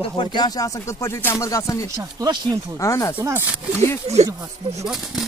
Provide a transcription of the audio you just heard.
کِتھ پٲٹھۍ کیٛاہ چھُ آسان، کِتھ پٲٹھۍ چھُ ٹٮ۪مبر گژھان یہِ؟ وٕچھ حظ، تُل حظ شیٖن تھوٚد۔ اہن حظ۔ تُل حظ۔ ٹھیٖک۔ وٕچھ حظ، وٕچھ حظ۔